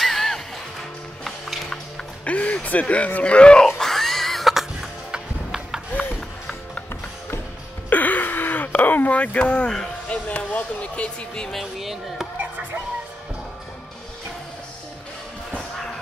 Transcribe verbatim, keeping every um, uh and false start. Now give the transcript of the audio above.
He said, smell. Oh my god. Hey man, welcome to K T B, man. We in here.